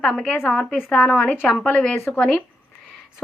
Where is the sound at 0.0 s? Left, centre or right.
Centre.